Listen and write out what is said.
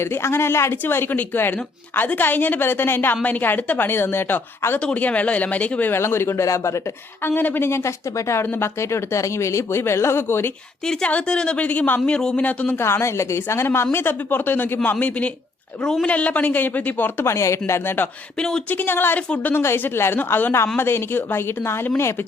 കരുതി അങ്ങനെ എല്ലാം അടിച്ച് വാരിക്കൊണ്ടിരിക്കുമായിരുന്നു. അത് കഴിഞ്ഞതിന്റെ പിറകെ തന്നെ എന്റെ അമ്മ എനിക്ക് അടുത്ത പണി തന്നു കേട്ടോ. അകത്ത് കുടിക്കാൻ വെള്ളമില്ല, മര്യാദയ്ക്ക് പോയി വെള്ളം കോരിക്കൊണ്ട് വരാൻ പറഞ്ഞിട്ട്. അങ്ങനെ പിന്നെ ഞാൻ കഷ്ടപ്പെട്ട് അവിടുന്ന് ബക്കറ്റ് എടുത്ത് ഇറങ്ങി വെളിയിൽ പോയി വെള്ളമൊക്കെ കോരി തിരിച്ചകത്ത് വരുന്നപ്പോഴത്തേക്ക് മമ്മി റൂമിനകത്തൊന്നും കാണാനില്ല കേസ്. അങ്ങനെ മമ്മി തപ്പി പുറത്ത് പോയി നോക്കി മമ്മി പിന്നെ റൂമിലെല്ലാ പണിയും കഴിഞ്ഞപ്പോഴത്തേക്ക് പുറത്ത് പണിയായിട്ടുണ്ടായിരുന്നു കേട്ടോ. പിന്നെ ഉച്ചയ്ക്ക് ഞങ്ങൾ ആരും ഫുഡൊന്നും കഴിച്ചിട്ടില്ലായിരുന്നു. അതുകൊണ്ട് അമ്മ ദേ എനിക്ക് വൈകിട്ട് 4 മണിയായപ്പോഴത്തേക്ക്.